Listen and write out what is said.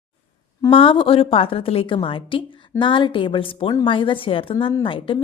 മാവ് ഒരു പാത്രത്തിലേക്ക് മാറ്റി 4 ടേബിൾ സ്പൂൺ മൈദ ചേർത്ത് നന്നായിട്ട്